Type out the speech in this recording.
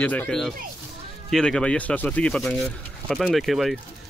ये देखें आप, ये देखें भाई, ये सरस्वती की पतंग है। पतंग देखे भाई।